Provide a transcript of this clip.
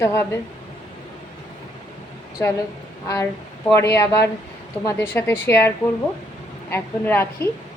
হবে। চলো, আর পরে আবার তোমাদের সাথে শেয়ার করব, এখন রাখি।